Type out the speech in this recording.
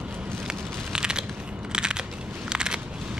(no speech)